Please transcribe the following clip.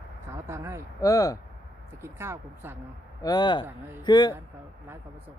เขาเอาตังค์ให้ เออ จะกินข้าวผมสั่งเอา เออ สั่งให้ คือ ร้านเขามาส่ง